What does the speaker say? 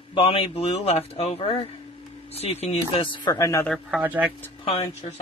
Balmy Blue left over, so you can use this for another project, punch or